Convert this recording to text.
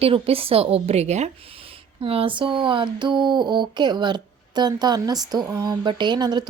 Rupees ಒಬ್ಬರಿಗೆ. So ಅದು okay, worth ಅಂತ ಅನ್ನಿಸ್ತು. ಬಟ್ ಏನಂದರೆ.